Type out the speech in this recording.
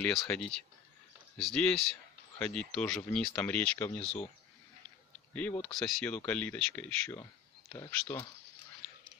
Лес ходить. Здесь ходить тоже вниз, там речка внизу. И вот к соседу калиточка еще. Так что.